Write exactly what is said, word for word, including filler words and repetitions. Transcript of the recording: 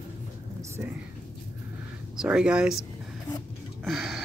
Let's see. Sorry, guys.